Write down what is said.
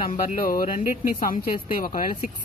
నంబర్లో రెండింటిని సమ్ చేస్తే ఒకవేళ 6.